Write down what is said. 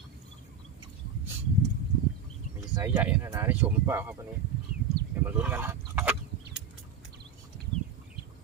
มีไซส์ใหญ่ให้นาได้ชมหรือเปล่าครับวันนี้ เดี๋ยวมาลุ้นกันนะ